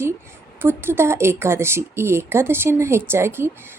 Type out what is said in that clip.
ಪುತ್ರದ ಏಕಾದಶಿ. ಈ ಏಕಾದಶಿಯನ್ನು ಹೆಚ್ಚಾಗಿ